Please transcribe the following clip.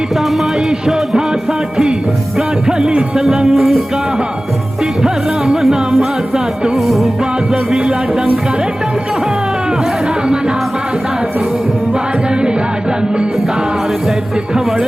सीतामाई शोधासाठी गाठलीस लंका, तिथ राम नामाचा तू वाजविला डंका रे डंका. राम नामाचा तू वाजविला डंका. दैत्य खवळ.